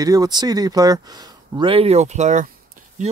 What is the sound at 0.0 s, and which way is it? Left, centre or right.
Speech, centre.